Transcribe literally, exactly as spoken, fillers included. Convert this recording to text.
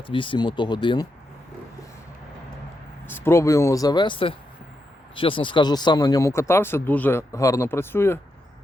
вісім мотогодин. Спробуємо завести. Чесно скажу, сам на ньому катався, дуже гарно працює.